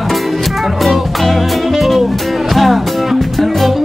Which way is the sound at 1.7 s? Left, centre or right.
Centre.